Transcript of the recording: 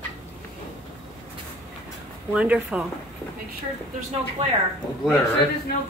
Wonderful. Make sure there's no glare. No glare, right? Make sure there's no